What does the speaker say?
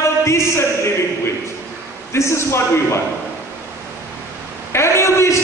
A decent living wage. This is what we want. NUP.